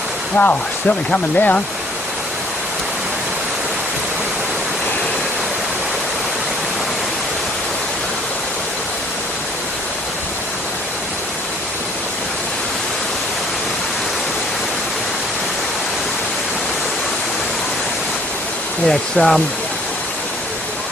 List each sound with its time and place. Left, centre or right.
0.4 s speech: left
18.9 s speech: centre